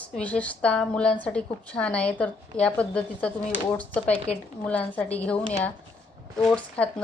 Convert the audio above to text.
विशेषतः मुलांसाठी खूप छान आहे. तर या पद्धतीचं तुम्ही ओट्सचं पॅकेट मुलांसाठी घेऊन या. ओट्स खात.